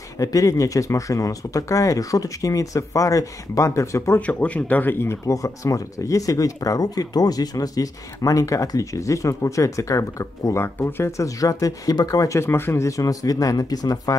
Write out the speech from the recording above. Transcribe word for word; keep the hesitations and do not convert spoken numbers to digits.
Передняя часть машины у нас вот такая, решеточки имеются, фары, бампер, все прочее, очень даже и неплохо смотрится. Если говорить про руки, то здесь у нас есть маленькое отличие. Здесь у нас получается как бы как кулак получается сжатый, и боковая часть машины здесь у нас видна и написано Fire.